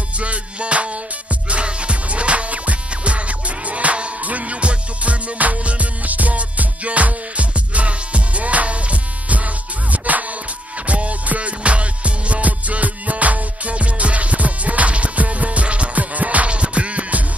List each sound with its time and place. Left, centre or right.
0.2 s music: right